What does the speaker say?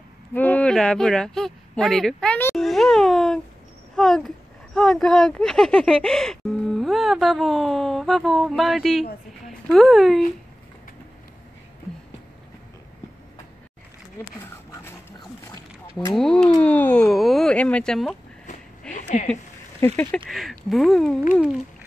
ブラブラ。モリル。 Hug, hug, hug. うわ、バボー、バボー、マーディ。うい。おー、エマちゃんも。ブー。